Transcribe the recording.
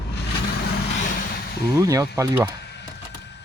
Uuu, nie odpaliła.